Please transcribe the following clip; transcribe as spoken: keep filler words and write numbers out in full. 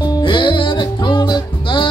Yeah, they call it.